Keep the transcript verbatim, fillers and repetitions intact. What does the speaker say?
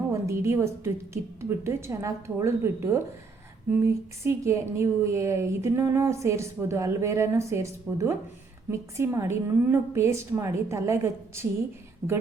ಒಂದು ಇಡೀ ವಸ್ತು ಕಿತ್ಬಿಟ್ಟು ಚೆನ್ನಾಗಿ ತೊಳೆದ್ಬಿಟ್ಟು ಮಿಕ್ಸಿಗೆ ನೀವು ಇದನ್ನೂ ಸೇರಿಸ್ಬೋದು, ಅಲ್ವೇರಾನೂ ಸೇರಿಸ್ಬೋದು. ಮಿಕ್ಸಿ ಮಾಡಿ ನುಣ್ಣಗೆ ಪೇಸ್ಟ್ ಮಾಡಿ ತಲೆಗಚ್ಚಿ.